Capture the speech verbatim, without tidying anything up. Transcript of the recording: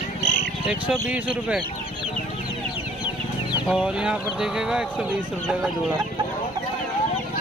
एक सौ बीस रुपये। और यहाँ पर देखेगा एक सौ बीस रुपये का जोड़ा।